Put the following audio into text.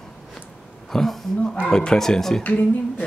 Huh? No, I press here and see. Cleaning the.